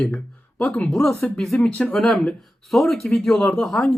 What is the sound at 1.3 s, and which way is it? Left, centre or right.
Speech, centre.